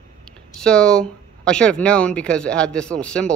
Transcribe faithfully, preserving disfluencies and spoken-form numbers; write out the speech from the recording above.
So I should have known because it had this little symbol.